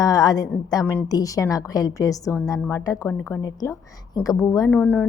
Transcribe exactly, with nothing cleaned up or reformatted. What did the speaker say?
అది I mean తీష నాకు help చేస్తూ ఉందన్నమాట కొన్ని కొన్నిట్లో. ఇంకా బువ్వ నూనె.